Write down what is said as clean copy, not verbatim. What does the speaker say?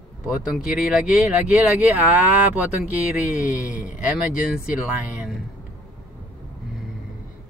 Potong kiri lagi, lagi, lagi. Ah, potong kiri. Emergency line.